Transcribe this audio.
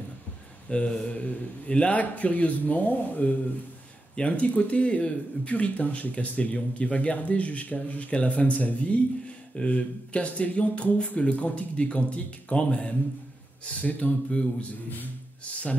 Et là, curieusement, il y a un petit côté puritain chez Castellion qui va garder jusqu'à la fin de sa vie. Castellion trouve que le Cantique des Cantiques, quand même, c'est un peu osé. Ça